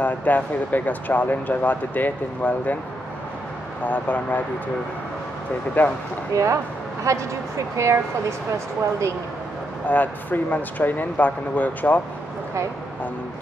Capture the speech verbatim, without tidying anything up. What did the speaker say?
Uh, definitely the biggest challenge I've had to date in welding, uh, but I'm ready to take it down. Yeah. How did you prepare for this first welding? I had three months training back in the workshop. Okay. And.